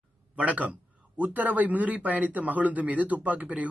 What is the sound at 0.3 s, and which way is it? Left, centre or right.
A man's voice, right.